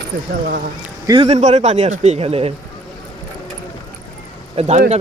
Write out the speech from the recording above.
কিছুদিন পরে পানি আসবে এখানে। ধান।